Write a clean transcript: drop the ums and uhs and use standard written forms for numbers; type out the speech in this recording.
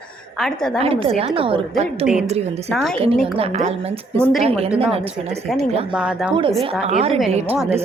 அடுத்ததாக நம்ம சேர்த்துக்க நான் ஒரு 10 போகிறது டேட்ஸ். முந்திரி வந்து சேர்த்துருக்கேன். நீங்கள் நான் இன்றைக்கி வந்து ஆல்மண்ட்ஸ், முந்திரி மட்டும்தான் வந்து சேர்த்துருக்கேன். நீங்கள் பாதாம், கூடவே பிஸ்தா எது வேணுமோ.